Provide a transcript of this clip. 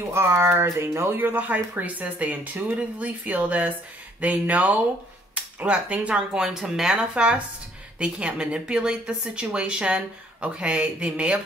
You are. They know you're the High Priestess. They intuitively feel this. They know that things aren't going to manifest. They can't manipulate the situation. Okay, they may have